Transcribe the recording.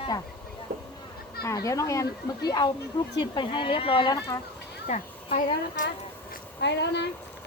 จ้ะ เดี๋ยวน้องแอนเมื่อกี้เอาลูกชิ้นไปให้เรียบร้อยแล้วนะคะจ้ะไปแล้วนะคะ ไปแล้วนะ